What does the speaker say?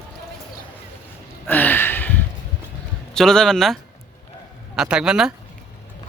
চলে যাবেন না? আর থাকবেন না?